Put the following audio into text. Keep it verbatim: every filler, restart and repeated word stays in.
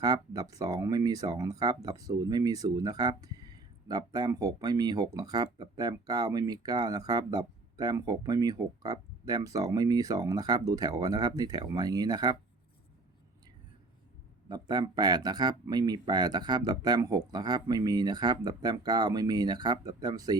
ครับ ดับสองไม่มีสองนะครับ ดับศูนย์ไม่มีศูนย์นะครับ ดับแต้มหกไม่มีหกนะครับ ดับแต้มเก้าไม่มีเก้านะครับ ดับแต้มหกไม่มีหกครับ แต้มสองไม่มีสองนะครับ ดูแถวกันนะครับ นี่แถวมาอย่างนี้นะครับ ดับแต้มแปดนะครับ ไม่มีแปดนะครับ ดับแต้มหกนะครับ ไม่มีนะครับ ดับแต้มเก้าไม่มีนะครับ ดับแต้มสี่